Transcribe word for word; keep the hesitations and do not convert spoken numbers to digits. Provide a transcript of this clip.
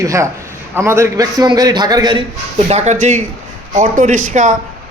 হ্যাঁ, আমাদের ম্যাক্সিমাম গাড়ি ঢাকার গাড়ি। তো ঢাকার যেই অটো রিক্সা।